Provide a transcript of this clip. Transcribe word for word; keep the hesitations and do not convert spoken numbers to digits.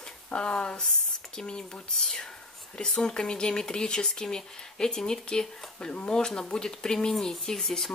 а, с какими-нибудь рисунками геометрическими. Эти нитки можно будет применить. Их здесь